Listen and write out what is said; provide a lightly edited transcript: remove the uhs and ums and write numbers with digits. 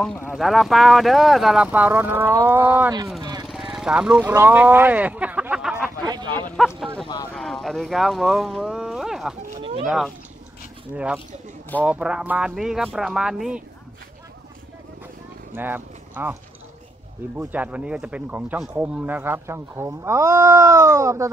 ซาลาเปาเด้อซาลาเปาร้อนๆ3 ลูก 100สวัสดีครับผม พี่น้อง นี่ครับบ่อประมาณนี้ครับประมาณนี้ นะครับเอา ทีมผู้จัดวันนี้ก็จะเป็นของช่างคมนะครับช่างคมโอ้